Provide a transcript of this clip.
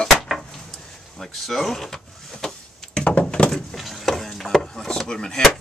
Like so. And then I like to split them in half.